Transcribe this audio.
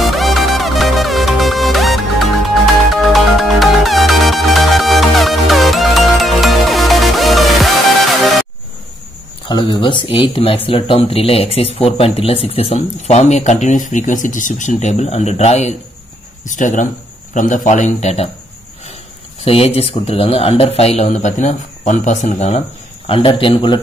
Hello viewers, 8th மேக்ஸில் term 3ல exercise 4.3ல 6th sum. Form a continuous frequency distribution table and draw a histogram from the following data. So ages கொடுத்துருக்காங்க. Under 5ல வந்து பார்த்தீங்கன்னா 1% இருக்காங்க. Under 10க்குள்ள.